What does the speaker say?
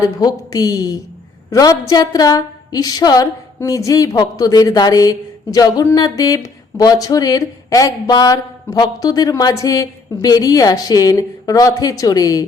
ভক্তি। রথযাত্রা ঈশ্বর নিজেই ভক্তদের দ্বারে। জগন্নাথ দেব বছরের একবার ভক্তদের মাঝে বেরিয়ে আসেন রথে চড়ে।